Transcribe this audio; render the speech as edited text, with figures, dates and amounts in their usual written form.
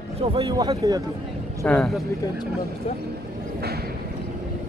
شوف اي واحد كياكل. شوف الناس اللي كانت تما مرتاح.